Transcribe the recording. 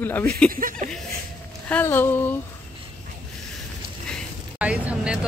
गुलाबी। Hello guys, हमने तो।